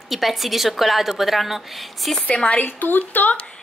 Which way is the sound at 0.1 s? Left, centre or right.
Centre.